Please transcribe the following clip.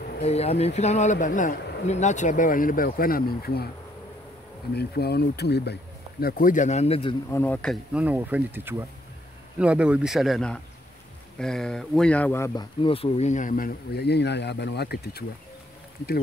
Ɛyɛ Amemfi no ano ɔreba na n'akyerɛ bɛyɛ ɔnye no bɛyɛ wɔfrɛ no Amemfiwa. Amemfiwa ɔno otumi ba yi. Na Koogya na ne dze ɔno ɔkae na ɔno wɔfrɛ no Takyiwa. Na ɔbɛ wɔbisa dɛ na wɔn nyinaa wɔaba na ɔso yɛn nyinaa yɛma no yɛn nyinaa yɛaba na wɔaka Takyiwa. Nti.